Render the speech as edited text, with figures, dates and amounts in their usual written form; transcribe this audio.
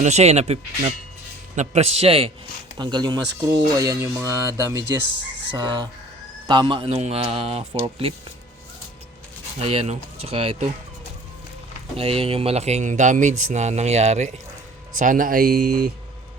Ano siya eh, na-press siya eh. Tanggal yung mga screw, ayan yung mga damages sa tama nung forklift. Ayan oh, tsaka ito. Ayan yung malaking damage na nangyari. Sana ay